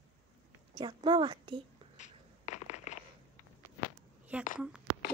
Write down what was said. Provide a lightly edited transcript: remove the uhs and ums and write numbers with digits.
Yatma vakti. Yatma.